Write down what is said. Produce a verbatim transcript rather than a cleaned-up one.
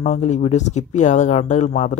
ഈ video skip ചെയ്യാതെ കണ്ടെങ്കിൽ മാത്രമേ.